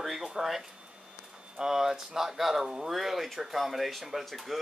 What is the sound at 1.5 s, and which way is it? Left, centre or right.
Speech, centre.